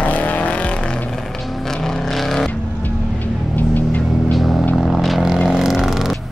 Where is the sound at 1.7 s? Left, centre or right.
Centre.